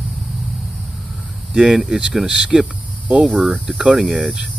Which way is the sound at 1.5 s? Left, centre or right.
Centre.